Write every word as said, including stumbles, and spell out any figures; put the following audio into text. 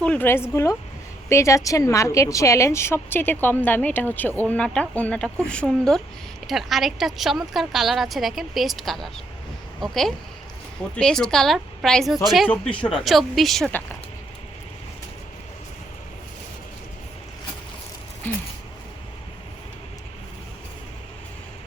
ফুল ড্রেসগুলো পেয়ে যাচ্ছেন মার্কেট চ্যালেঞ্জ সবচেয়ে কম দামে। এটা হচ্ছে ওড়নাটা, ওড়নাটা খুব সুন্দর। এটার আরেকটা চমৎকার কালার আছে দেখেন, paste colour. Okay, paste colour, price হচ্ছে চব্বিশশো টাকা। চব্বিশশো টাকা।